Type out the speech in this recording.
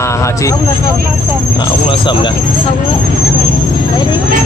Hả chị? À, ốc lá sầm này.